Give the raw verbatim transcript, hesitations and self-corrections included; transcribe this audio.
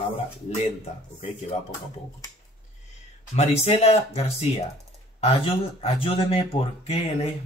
Palabra lenta, ¿ok? Que va poco a poco. Marisela García, ayúdeme porque él es.